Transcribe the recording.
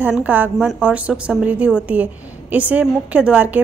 धन का आगमन और सुख समृद्धि होती है। इसे मुख्य द्वार के